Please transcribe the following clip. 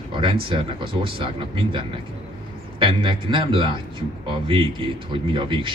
A rendszernek, az országnak, mindennek. Ennek nem látjuk a végét, hogy mi a végső.